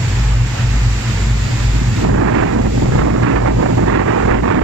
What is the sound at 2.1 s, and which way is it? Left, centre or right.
Vehicle, right.